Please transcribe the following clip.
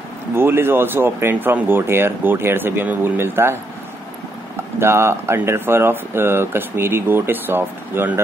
Wool is also obtained from goat hair. Goat hair से भी हमें वूल मिलता है। The underfur of Kashmiri goat is soft. जो अंडर